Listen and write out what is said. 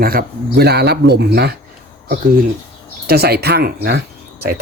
นะครับ เวลารับลมนะ ก็คือจะใส่ทั่งนะใส่